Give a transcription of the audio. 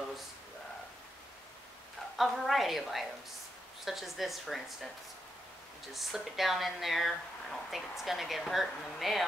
A variety of items, such as this, for instance. You just slip it down in there. I don't think it's going to get hurt in the mail.